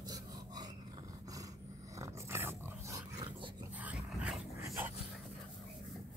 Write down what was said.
(no speech)